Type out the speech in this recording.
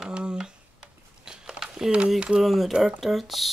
Here are the glow-in-the-dark darts.